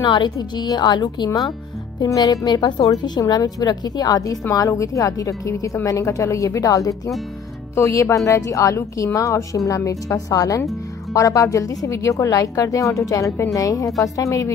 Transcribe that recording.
बना रही थी जी ये आलू कीमा। फिर मेरे पास थोड़ी सी शिमला मिर्च भी रखी थी, आधी इस्तेमाल हो गई थी, आधी रखी हुई थी, तो मैंने कहा चलो ये भी डाल देती हूँ। तो ये बन रहा है जी आलू कीमा और शिमला मिर्च का सालन। और अब आप जल्दी से वीडियो को लाइक कर दें और जो चैनल पे नए हैं, फर्स्ट टाइम मेरी।